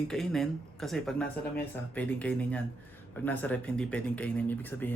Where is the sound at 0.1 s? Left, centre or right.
Centre.